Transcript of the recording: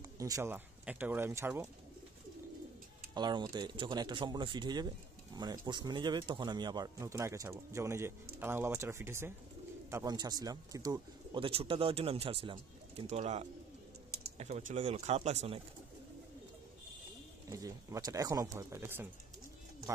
ইনশাল্লাহ একটা করে আমি ছাড়বো আল্লাহর মতে। যখন একটা সম্পূর্ণ ফিট হয়ে যাবে, মানে পোষ মেনে যাবে, তখন আমি আবার নতুন একটা ছাড়বো। যেমন এই যে টানাগোলা বাচ্চাটা ফিট হয়েছে, তারপর আমি ছাড়ছিলাম, কিন্তু ওদের ছুটটা দেওয়ার জন্য আমি ছাড়ছিলাম, কিন্তু ওরা একটা বাচ্চা চলে গেলো, খারাপ লাগছে অনেক। এই যে বাচ্চাটা এখনও ভয় পায়, দেখছেন।